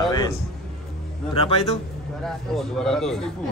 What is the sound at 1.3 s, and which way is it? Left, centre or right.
Speech, centre.